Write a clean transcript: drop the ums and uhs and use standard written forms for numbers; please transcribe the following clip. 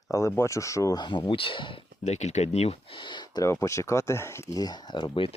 Але бачу, що, мабуть, декілька днів треба почекати і робити.